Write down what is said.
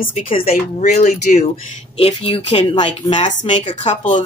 Because they really do. If you can like mass make a couple of